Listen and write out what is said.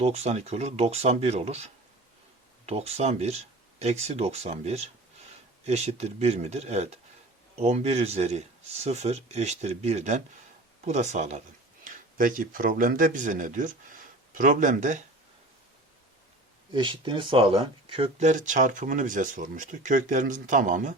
92 olur. 91 olur. 91 eksi 91 eşittir 1 midir? Evet. 11 üzeri 0 eşittir 1'den bu da sağladı. Peki problemde bize ne diyor? Problemde eşitliğini sağlayan kökler çarpımını bize sormuştu. Köklerimizin tamamı.